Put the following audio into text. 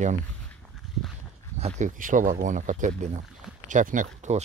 Hát ők is lovagolnak a többi nap. Jeffnek utolsó.